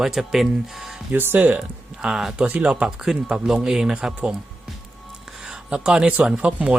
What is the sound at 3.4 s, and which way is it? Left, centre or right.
Speech, centre.